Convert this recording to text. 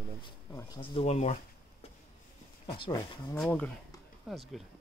Alright, let's do one more. Oh, sorry, I'm no longer. That's good.